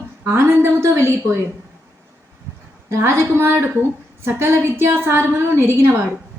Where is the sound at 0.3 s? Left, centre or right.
Right.